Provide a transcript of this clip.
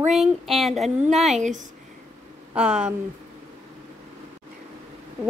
Ring and a nice